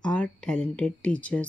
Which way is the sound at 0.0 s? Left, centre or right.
Centre.